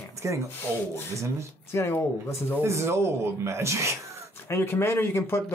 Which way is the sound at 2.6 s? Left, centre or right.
Right.